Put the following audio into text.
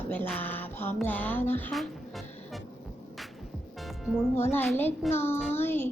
เวลาพร้อมแล้วนะคะ หมุนหัวไหล่เล็กน้อย